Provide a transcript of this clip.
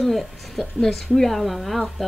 This food out of my mouth though.